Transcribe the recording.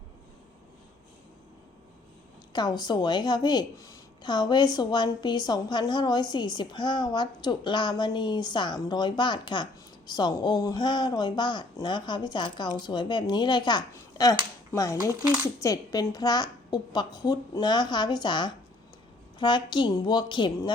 เก่าสวยค่ะพี่ท้าวเวสสุวรรณปี 2545 วัดจุฬามณี 300 บาทค่ะ 2 องค์ 500 บาทนะคะพี่จ๋าเก่าสวยแบบนี้เลยค่ะอ่ะหมายเลขที่ 17 เป็นพระอุปคุตนะคะพี่จ๋า พระกิ่งบัวเข็มนะ